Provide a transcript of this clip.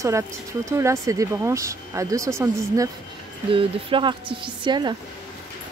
Sur la petite photo, là, c'est des branches à 2,79 de fleurs artificielles.